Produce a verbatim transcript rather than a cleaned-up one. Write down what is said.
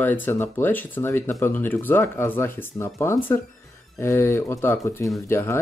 На плечі, це навіть, напевно, не рюкзак, а захист на панцир. Е, отак от він вдягається.